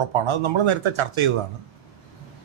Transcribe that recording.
ഉറപ്പാണ്. അത് നമ്മൾ നേരത്തെ ചർച്ച ചെയ്തതാണ്.